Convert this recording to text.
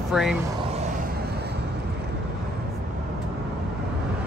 Frame.